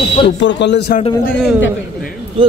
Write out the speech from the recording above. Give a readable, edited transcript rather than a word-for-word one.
ଉପର college shirt ପିନ୍ଧିକି।